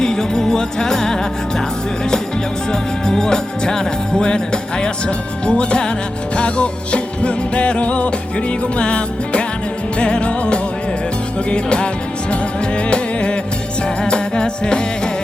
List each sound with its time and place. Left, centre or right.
0.0 s music: centre
2.7 s music: centre